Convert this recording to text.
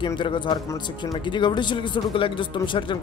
Game तेरे को comment section में कीजिएगा। वीडियो के लाइक दोस्तों शेयर।